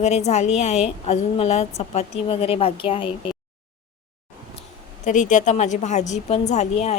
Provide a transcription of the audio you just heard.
वगैरे झाली आहे, अजून मला चपाती वगैरे बाकी आहे. तर इथे आता माझी भाजी पण झाली आहे.